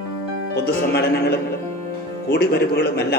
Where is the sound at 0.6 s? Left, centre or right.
Left.